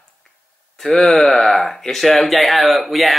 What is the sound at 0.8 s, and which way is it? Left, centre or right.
Speech, centre.